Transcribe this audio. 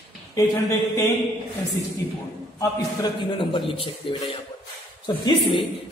810 and 64। आप इस तरह तीनों नंबर लिख सकते हो बेटा यहाँ पर। So this way.